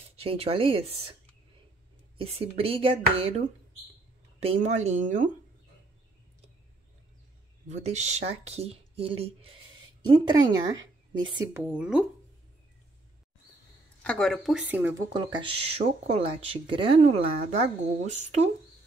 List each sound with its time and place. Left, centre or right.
0.2 s speech: right
2.1 s speech: right
7.6 s speech: right
11.6 s speech: centre
14.0 s speech: centre; by 18.5 s right